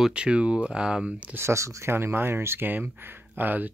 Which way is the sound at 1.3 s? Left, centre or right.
Right.